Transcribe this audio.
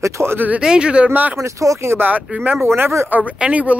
The danger that Rav Nachman is talking about, remember, whenever any religion